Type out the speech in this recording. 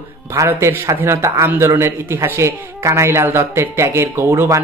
ভারতের স্বাধীনতা আন্দোলনের ইতিহাসে কানাইলাল দত্তের ত্যাগের গৌরবান্বিত।